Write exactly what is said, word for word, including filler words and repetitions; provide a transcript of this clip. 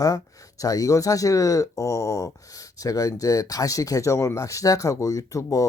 자, 이건 사실 어 제가 이제 다시 계정을 막 시작하고 유튜버.